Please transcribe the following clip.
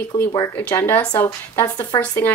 Weekly work agenda. So that's the first thing.